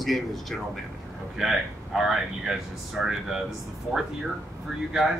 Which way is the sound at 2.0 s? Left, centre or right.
Centre.